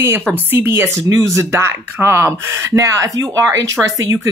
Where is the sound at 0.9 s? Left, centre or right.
Right.